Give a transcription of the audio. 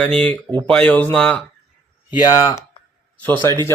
आणि उपाययोजना या सोसायटीच्या.